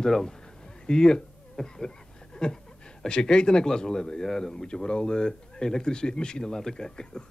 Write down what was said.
Eraan. Hier. Als je keten en klas wil hebben, ja, dan moet je vooral de elektrische machine laten kijken.